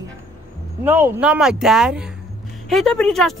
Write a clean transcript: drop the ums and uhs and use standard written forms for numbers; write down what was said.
No, not my dad. Hey, Deputy Josh.